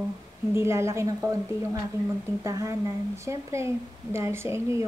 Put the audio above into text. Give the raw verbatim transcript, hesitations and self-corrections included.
Hindi lalaki ng kaunti yung aking munting tahanan. Siyempre, dahil sa inyo.